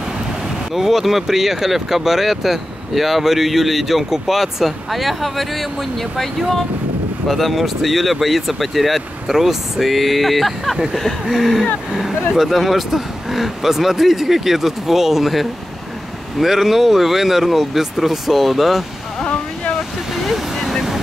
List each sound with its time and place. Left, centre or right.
0.7 s speech: centre
7.2 s speech: centre
10.9 s a sound: centre
11.2 s speech: centre
19.3 s waves: left
20.2 s vehicle: centre